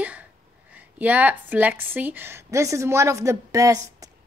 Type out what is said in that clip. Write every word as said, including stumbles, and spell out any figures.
Yeah, Flexi. This is one of the best.